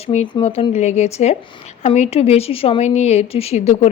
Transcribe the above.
Minute মতন লেগেছে। আমি একটু বেশি সময় নিয়ে একটু সিদ্ধ করে।